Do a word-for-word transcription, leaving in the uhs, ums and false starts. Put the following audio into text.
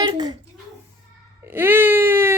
Üç.